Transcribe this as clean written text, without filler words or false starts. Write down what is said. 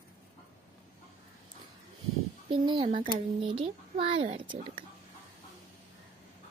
പിന്നെ നമുക്കതിന്റെ ഒരു വാല് വരച്ചു കൊടുക്കാം.